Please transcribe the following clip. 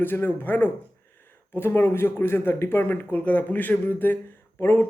করেছিলেন ভয়ানক। প্রথমবার অভিযোগ করেছেন তার ডিপার্টমেন্ট কলকাতা পুলিশের বিরুদ্ধে। পরবর্তী।